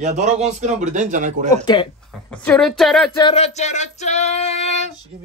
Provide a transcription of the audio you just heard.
いや、ドラゴンスクランブル出んじゃないこれ。オッケー。チュルチュルチュルチュルチューン。